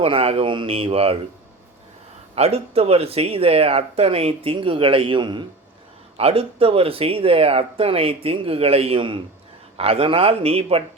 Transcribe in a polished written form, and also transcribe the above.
நீ வாழ். அடுத்தவர் செய்த அத்தனை தீங்குகளையும், அடுத்தவர் செய்த அத்தனை தீங்குகளையும் அதனால் நீ பட்ட.